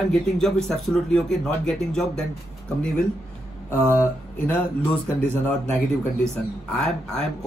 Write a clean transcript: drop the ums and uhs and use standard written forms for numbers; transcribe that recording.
I'm getting job, it's absolutely okay. Not getting job, then company will in a lose condition or negative condition. I'm